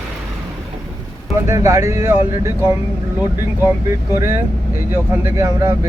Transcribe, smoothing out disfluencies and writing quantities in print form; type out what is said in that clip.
আমাদের গাড়ি already loading complete করে এই যে ওখান থেকে আমরা।